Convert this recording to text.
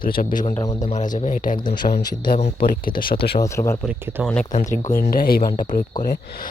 24 ঘন্টার মধ্যে মারা যাবে। এটা একদম স্বয়ংসিদ্ধ এবং পরীক্ষিত, শত সহস্রবার পরীক্ষিত। অনেক তান্ত্রিক গুণীরা এই বানটা প্রয়োগ করে।